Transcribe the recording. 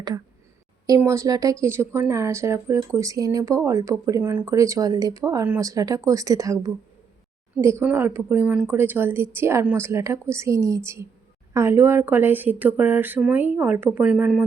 এই মশলাটা কিছুক্ষণ নাড়াচাড়া করে কষিয়ে নেব, অল্প পরিমাণ করে জল দেব আর মশলাটা কষতে থাকবো। দেখুন, অল্প পরিমাণ করে জল দিচ্ছি আর মশলাটা কষিয়ে নিয়েছি। আলু আর কলাই সিদ্ধ করার সময় অল্প পরিমাণ।